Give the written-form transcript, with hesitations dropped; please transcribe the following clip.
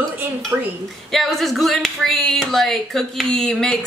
Gluten free. Yeah, it was this gluten-free like cookie mix.